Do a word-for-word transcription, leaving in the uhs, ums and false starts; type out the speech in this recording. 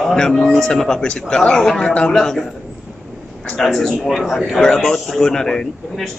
Na minsan mapapaisip ka, ah, oo nga, tama nga. We're about to go na rin.